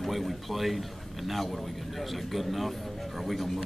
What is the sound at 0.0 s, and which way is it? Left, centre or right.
A man's voice, centre.